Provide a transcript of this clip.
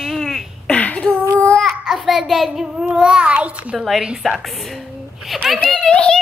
Left and then right. The lighting sucks. And then